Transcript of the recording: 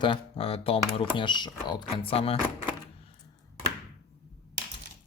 Tą również odkręcamy.